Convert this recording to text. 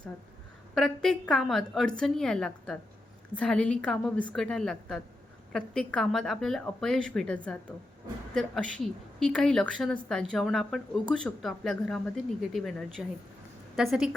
प्रत्येक कामात अडचणी यायला लागतात, झालेली कामं विस्कटायला लागतात, प्रत्येक कामात आपल्याला अपयश भेटत जातं. तर अशी ही काही लक्षणं असतात ज्यावरून आपण ओळखू शकतो आपल्या घरामध्ये निगेटिव्ह एनर्जी आहे. त्यासाठी.